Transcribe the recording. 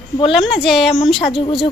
বললাম না যে এমন সাজুগুজু।